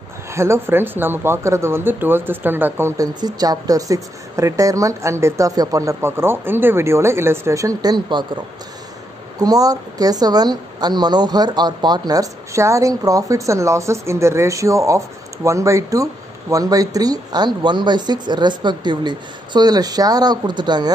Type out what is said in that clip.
Hello friends, நம்ம பார்க்குறது வந்து 12th standard accountancy chapter 6 retirement and death of a partner பார்க்குறோம். இந்த வீடியோவில் illustration 10 பார்க்குறோம். Kumar, Kesavan and Manohar are partners sharing profits and losses in the ratio of 1/2, 1/3 and 1/6 respectively. So இதில் ஷேராக கொடுத்துட்டாங்க.